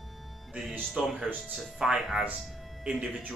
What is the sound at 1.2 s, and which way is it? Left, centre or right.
Speech, centre.